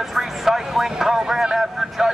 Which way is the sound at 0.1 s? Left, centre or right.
Centre.